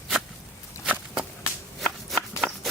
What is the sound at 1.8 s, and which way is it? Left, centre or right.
Shuffling cards, centre.